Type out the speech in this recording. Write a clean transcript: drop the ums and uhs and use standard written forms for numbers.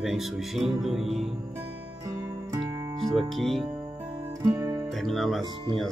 Vem surgindo e estou aqui terminando as minhas